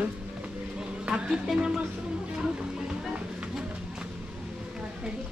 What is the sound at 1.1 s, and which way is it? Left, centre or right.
Speech, centre.